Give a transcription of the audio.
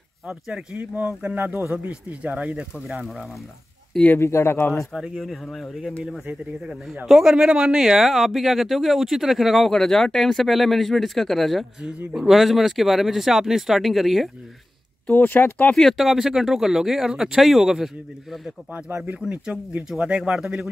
अब चरखी गन्ना 220-30 जा रहा है, ये देखो वीरान हो रहा मामला। ये भी कड़ा काम है। काश्तकारी की नहीं सुनवाई हो रही है, मिल में सही तरीके से गन्ना नहीं जा। तो अगर मेरा मानना ही है, आप भी क्या कहते हो कि उचित रख रखाव करा जाए, टाइम से पहले मैनेजमेंट इसका करा जाए। जी। रज मरज के बारे में जैसे आपने स्टार्टिंग करी है तो शायद काफ़ी हद तक आप इसे कंट्रोल कर लोगे और अच्छा ही होगा फिर। जी बिल्कुल। अब देखो 5 बार बिल्कुल नीचे गिर चुका था, एक बार तो बिल्कुल।